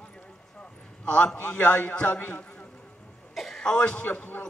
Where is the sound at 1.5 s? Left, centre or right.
Centre.